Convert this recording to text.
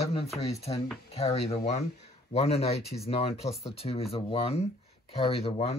11 and 3 is 10, carry the 1. 1 and 8 is 9, plus the 2 is a 1, carry the 1.